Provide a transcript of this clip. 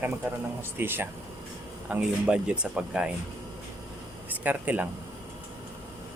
Magkaroon ng hustisya ang iyong budget sa pagkain. Diskarte lang.